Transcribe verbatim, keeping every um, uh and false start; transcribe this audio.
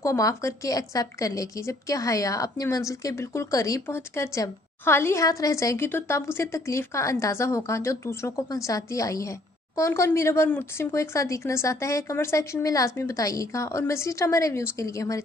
को माफ़ करके एक्सेप्ट कर लेगी, जबकि हया अपनी मंजिल के बिल्कुल करीब पहुंचकर जब खाली हाथ रह जाएगी तो तब उसे तकलीफ़ का अंदाज़ा होगा जो दूसरों को पहुंचाती आई है। कौन कौन मीरब और मुर्तसिम को एक साथ देखना चाहता है, कमेंट सेक्शन में लाजमी बताइएगा। और मज़ीद ड्रामा रिव्यूज़ के लिए हमारे।